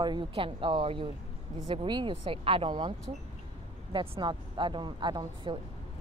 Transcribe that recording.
Or you can, or you disagree, you say, "I don't want to." That's not, I don't feel.